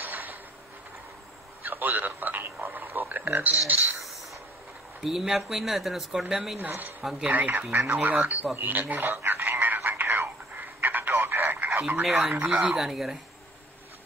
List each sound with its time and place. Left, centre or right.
0.0 s a sound: right
1.6 s a man's voice: right
5.0 s speech: centre
7.2 s speech: right
8.5 s a sound: right
9.8 s telephone: right
12.1 s speech: centre
12.4 s speech: right
12.7 s speech: centre